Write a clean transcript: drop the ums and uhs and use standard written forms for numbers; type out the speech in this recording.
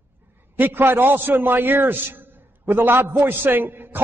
He cried also in my ears with a loud voice, saying,